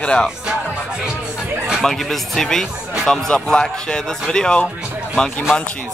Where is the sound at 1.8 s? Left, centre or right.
Centre.